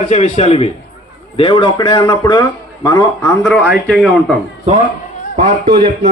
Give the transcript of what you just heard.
విషయాలు ఇవి. దేవుడు ఒక్కడే అన్నప్పుడు మనం అందరూ ఐక్యంగా ఉంటాం. సో పార్ట్ 2 చెప్తున్నాను.